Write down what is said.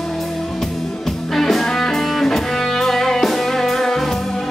(no speech)